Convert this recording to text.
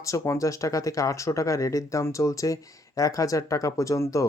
750 টাকা থেকে 800 টাকা, রেডির দাম চলছে 1000 টাকা পর্যন্ত।